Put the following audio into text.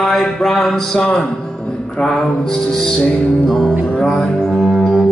Bright brown sun, the crowds to sing alright.